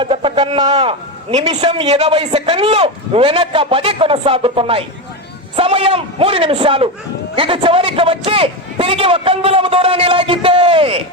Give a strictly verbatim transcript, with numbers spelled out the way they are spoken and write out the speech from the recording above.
జత కన్నా నిమిషం ఇరవై సెకండ్లు వెనకబడి కొనసాగుతున్నాయి. సమయం మూడు నిమిషాలు. ఇటు చివరికి వచ్చి తిరిగి ఒక అంగుళం దూరాన్ని లాగితే.